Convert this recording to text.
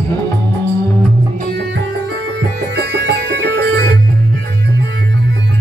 शांति।